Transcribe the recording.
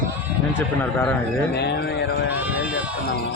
ఏం చెప్పినారు బేరం ఇది? మేము 26,000 చెప్తున్నాము.